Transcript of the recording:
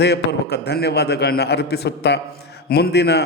ಹೃದಯಪೂರ್ವಕ ಧನ್ಯವಾದಗಳನ್ನ ಅರ್ಪಿಸುತ್ತಾ ಮುಂದಿನ.